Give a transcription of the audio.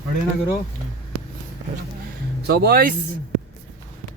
ಹೊಡೆಯನ Guru. So boys.